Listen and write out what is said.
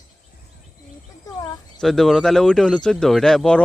14 12। তাহলে ওইটা হলো 14, ওইটা বড়।